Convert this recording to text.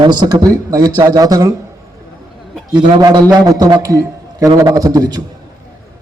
General secretary നയിച്ച ആ ജാഥകൾ ഈ നിലപാടെല്ലാം വ്യക്തമാക്കി കേരളമാകെ സഞ്ചരിച്ചു.